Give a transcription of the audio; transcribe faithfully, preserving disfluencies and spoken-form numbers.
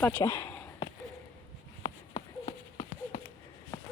Patrzcie.